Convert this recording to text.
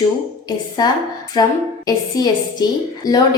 2 SR from SC ST, law.